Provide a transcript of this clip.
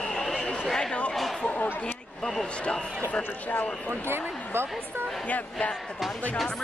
I don't look for organic bubble stuff for her shower. Organic bubble stuff? Yeah, at the Body Shop.